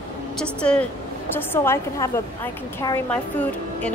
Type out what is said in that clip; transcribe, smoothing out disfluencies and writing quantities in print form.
Just so I can carry my food in.